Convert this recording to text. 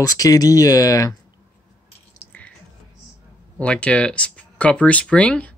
Kadee like a copper spring.